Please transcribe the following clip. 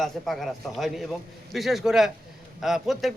আছে, পাকা রাস্তা হয়নি। এবং বিশেষ করে প্রত্যেকটা।